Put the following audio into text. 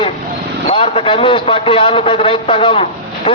భారత communist party Andhra Pradesh రైతు సంఘం.